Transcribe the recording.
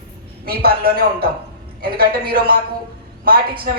మీ పనిలోనే ఉంటాం. ఎందుకంటే మీరు మాకు మాట ఇచ్చిన.